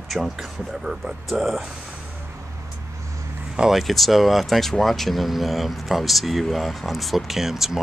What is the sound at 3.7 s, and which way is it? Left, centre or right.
Speech, centre.